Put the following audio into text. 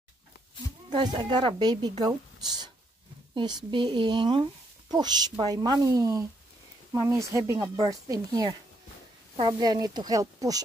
Guys, I got a baby goat. It's being pushed by mommy. Mommy is having a birth in here. Probably I need to help push.